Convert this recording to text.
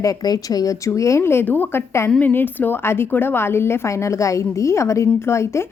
Decorate చేయొచ్చు. ఏం లేదు, ఒక 10 మినిట్స్లో అది కూడా వాళ్ళిల్లే ఫైనల్గా అయింది. ఎవరింట్లో అయితే.